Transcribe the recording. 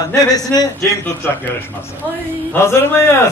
Nefesini kim tutacak yarışması. Ay. Hazır mıyız?